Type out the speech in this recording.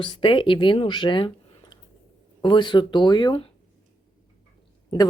Росте, і він уже висотою.